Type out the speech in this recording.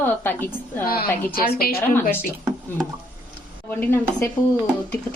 తగ్గించేసుకుంటారా మన బట్టి. ఇష్టం. వండినంతసేపు తిప్పుతా.